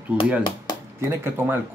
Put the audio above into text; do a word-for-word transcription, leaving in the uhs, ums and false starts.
Estudiar, tienes que tomar.